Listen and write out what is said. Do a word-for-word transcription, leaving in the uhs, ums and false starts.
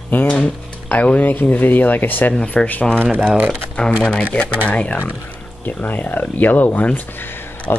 And I will be making the video, like I said in the first one, about um, when I get my um, get my uh, yellow ones.